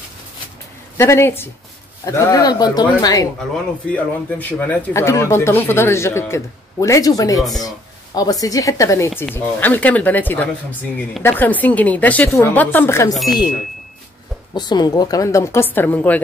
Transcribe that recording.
ده بناتي. هتجيب لنا البنطلون معانا. ألوانه في ألوان تمشي بناتي، وفي هتجيب لي البنطلون في ظهر الجاكيت كده، ولادي وبناتي. بس دي حتة بناتي دي. عامل كام البناتي ده؟ عامل 50 جنيه. ده ب 50 جنيه. ده شتوي مبطن ب 50. بصوا من جوه كمان، ده مكسر من جوه.